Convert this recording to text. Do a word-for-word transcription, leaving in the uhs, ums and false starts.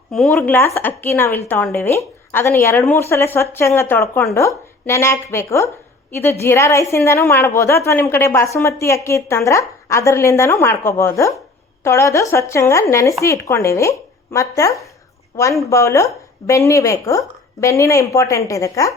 ಮೂರು ಗ್ಲಾಸ್ ಅಕ್ಕಿ ನಾವಿಲ್ಲಿ ತೊಗೊಂಡಿವಿ. ಅದನ್ನು ಎರಡು ಮೂರು ಸಲ ಸ್ವಚ್ಛಂಗ ತೊಳ್ಕೊಂಡು ನೆನೆ ಹಾಕಬೇಕು. ಇದು ಜೀರಾ ರೈಸಿಂದನೂ ಮಾಡ್ಬೋದು ಅಥವಾ ನಿಮ್ಮ ಕಡೆ ಬಾಸುಮತಿ ಅಕ್ಕಿ ಇತ್ತಂದ್ರೆ ಅದರ್ಲಿಂದನೂ ಮಾಡ್ಕೋಬೋದು. ತೊಳೆದು ಸ್ವಚ್ಛಂಗ ನೆನೆಸಿ ಇಟ್ಕೊಂಡಿವಿ. ಮತ್ತು ಒಂದು ಬೌಲು ಬೆಣ್ಣೆ ಬೇಕು. ಬೆಣ್ಣಿನ ಇಂಪಾರ್ಟೆಂಟ್ ಇದಕ್ಕೆ.